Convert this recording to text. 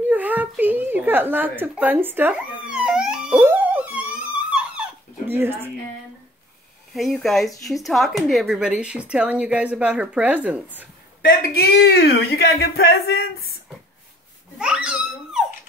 You happy? You got lots of fun stuff. Oh! Yes. Hey, you guys, she's talking to everybody. She's telling you guys about her presents. Baby Goo, you got good presents?